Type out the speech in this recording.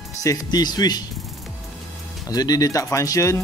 Safety switch. Maksud dia, dia tak function.